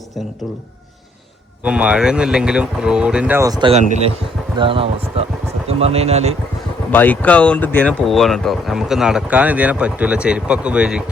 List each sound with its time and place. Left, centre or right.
1.6 s speech: centre
6.9 s speech: centre